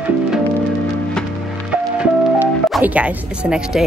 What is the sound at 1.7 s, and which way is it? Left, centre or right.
Speech, centre.